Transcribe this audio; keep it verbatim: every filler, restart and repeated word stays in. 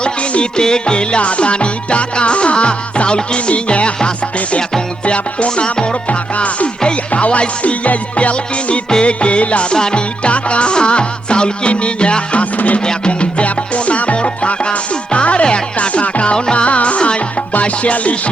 কিনিতে গেলা দানি টাকা, চাউল কিনিয়ে হাসতে দেখো জ্যাপ কোনা মোর ফাঁকা। এই হাওয়াই পিঁয়াজ তেল কিনিতে গেলা দানি টাকা, চাউল কিনিয়ে হাসতে দেখো জ্যাপ কোনা মোর ফাঁকা। আর একটা টাকাও নাই বাসিয়ালি।